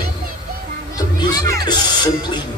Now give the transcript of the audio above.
The music is simply